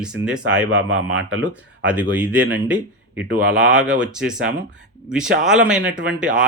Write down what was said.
తెలిసిందే సాయిబాబా మాటలు. అదిగో ఇదేనండి. ఇటు అలాగా వచ్చేసాము. విశాలమైనటువంటి.